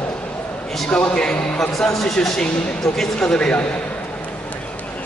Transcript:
石川県白山市出身、時津風部屋。